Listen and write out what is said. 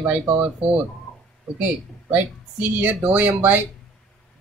Y power 4. Okay, right, see here dou m by